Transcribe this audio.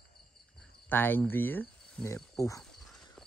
តែងវានេះពុះ។